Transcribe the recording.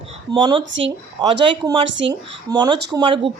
Manoj Singh, Ajay Kumar Singh, Manoj Kumar Gupta.